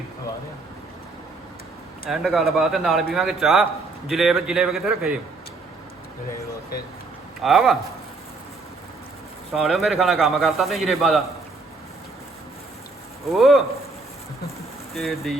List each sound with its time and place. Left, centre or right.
2.0 s speech: centre
7.4 s speech: centre
9.5 s speech: centre
13.3 s speech: centre
14.9 s speech: centre